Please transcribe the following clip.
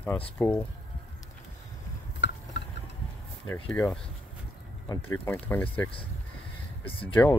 Spool. There she goes on 3.26. It's the general